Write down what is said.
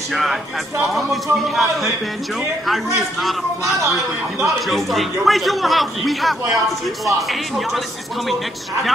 God. As long as we have Headband Joe, Kyrie is not a flat earther. He was joking. Wait till we're healthy. We have all the pieces, and Giannis is coming next year.